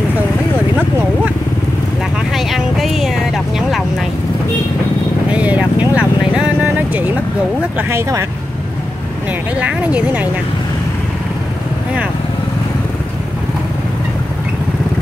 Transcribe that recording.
Thường mấy người bị mất ngủ á, là họ hay ăn cái đọt nhãn lòng này. Đây, đọt nhãn lòng này nó trị mất ngủ rất là hay các bạn. Nè, cái lá nó như thế này nè, thấy không?